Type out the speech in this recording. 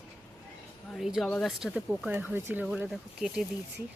আর এই জবা গাছটাতে পোকা হয়েছিল বলে দেখো কেটে দিয়েছি।